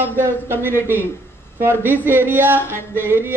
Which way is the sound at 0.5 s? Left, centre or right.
Left.